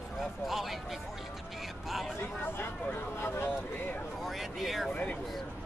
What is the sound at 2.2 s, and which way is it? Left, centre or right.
Speech, left.